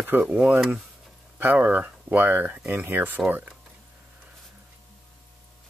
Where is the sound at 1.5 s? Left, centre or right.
Right.